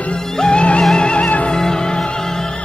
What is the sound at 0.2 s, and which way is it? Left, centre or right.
Music, centre.